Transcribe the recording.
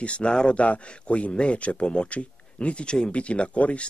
S naroda koji im neće pomoći, niti će im biti na korist.